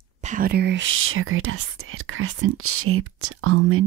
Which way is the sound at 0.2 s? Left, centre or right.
Right.